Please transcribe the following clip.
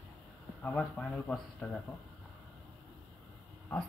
আবার স্পাইনাল প্রসেসটা দেখো।